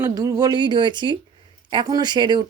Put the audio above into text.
দুর্বলই রয়েছি, এখনও সেরে।